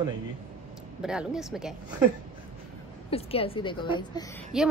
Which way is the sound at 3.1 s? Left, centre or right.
Centre.